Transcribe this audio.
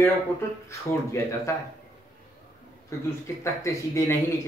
पेड़ों को तो छोड़ दिया जाता है क्योंकि उसके तख्ते सीधे नहीं निकले।